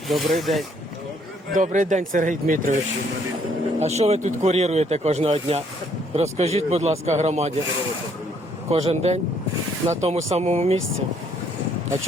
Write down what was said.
Добрий день. Добрий день, Сергій Дмитрович. А що ви тут куріруєте кожного дня? Розкажіть, будь ласка, громаді. Кожен день на тому самому місці? А